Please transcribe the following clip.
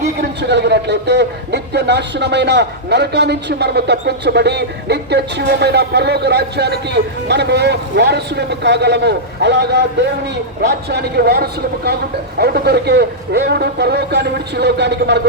అంగీకరించగలిగినట్లయితే నిత్య నాశనమైన నరకాన్ని నుంచి మనము తప్పించబడి నిత్య జీవమైన పరలోక రాజ్యానికి మనము వారసులము కాగలము. అలాగా దేవుని రాజ్యానికి వారసులము అవుట కొరకే దేవుడు పరలోకాన్ని విడిచి లోకానికి మనకు.